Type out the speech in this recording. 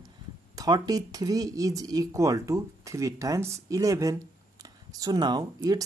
33 is equal to 3 times 11. So now its